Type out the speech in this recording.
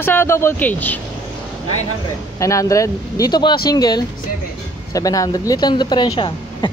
Sa double cage? 900. 900. Dito pa single? 7. 700. Little ang diferensya.